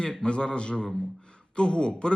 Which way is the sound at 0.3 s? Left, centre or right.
Left.